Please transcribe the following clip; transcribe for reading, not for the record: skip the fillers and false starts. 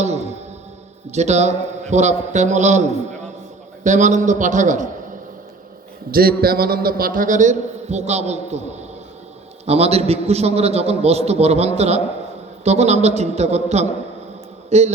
যেটা প্রেমলাল প্রেমানন্দ পাঠাগার, যে প্রেমানন্দ পাঠাগারের পোকা বলতো। আমাদের ভিক্ষু সংঘরা যখন বসত বড়ভান্তেরা, তখন আমরা চিন্তা করতাম এই।